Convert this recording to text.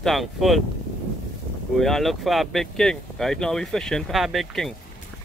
Tank full. We and look for a big king. Right now we fishing for a big king.